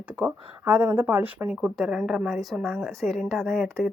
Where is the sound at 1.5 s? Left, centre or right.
Centre.